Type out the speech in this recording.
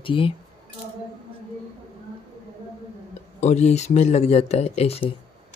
और ये इसमें लग जाता है ऐसे।